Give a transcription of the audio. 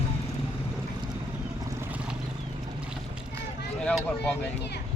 એના ઉપર પગ આવ્યો.